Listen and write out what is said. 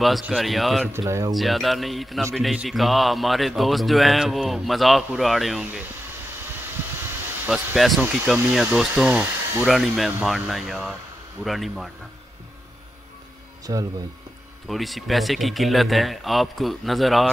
बस कर यार, ज़्यादा नहीं, इतना भी नहीं दिखा। हमारे दोस्त जो हैं वो मजाक उड़ा रहे होंगे। बस पैसों की कमी है दोस्तों, बुरा नहीं मैं मानना यार, बुरा नहीं मानना। चल भाई, थोड़ी सी पैसे की किल्लत है, आपको नज़र आ।